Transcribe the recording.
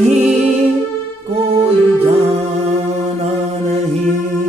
नहीं, कोई जाना नहीं।